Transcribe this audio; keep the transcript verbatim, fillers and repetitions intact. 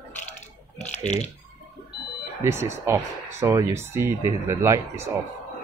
Okay, this is off, so you see the, the light is off.